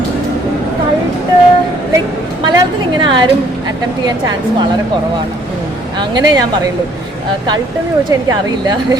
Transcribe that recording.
Cult like മലയാളത്തിൽ ഇങ്ങനെ ആരും അറ്റംപ്റ്റ് ചെയ്യാൻ ചാൻസ് വളരെ കുറവാണ്, അങ്ങനെ ഞാൻ പറയുള്ളൂ. കൾട്ട് എന്ന് ചോദിച്ചാൽ എനിക്കറിയില്ല.